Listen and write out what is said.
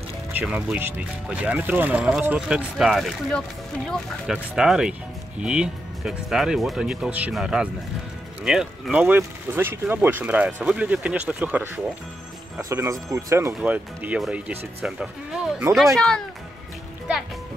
Чем обычный. По диаметру он у нас вот как старый. Кулек в кулек. Как старый и как старый, вот они толщина разная. Мне новые значительно больше нравятся. Выглядит, конечно, все хорошо. Особенно за такую цену в 2 евро и 10 центов. Ну, давай. Так.